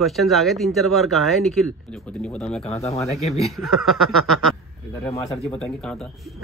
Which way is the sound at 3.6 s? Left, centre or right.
Centre.